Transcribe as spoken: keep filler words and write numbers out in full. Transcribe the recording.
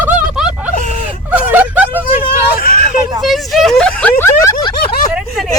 ಎರಡು.